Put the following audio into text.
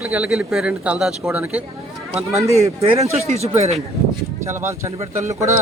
వెళ్ళిపోయారండి తలదాచుకోవడానికి. కొంతమంది పేరెంట్స్ తీసుకుపోయారండి. చాలా బాగా చనిపెడతలు కూడా.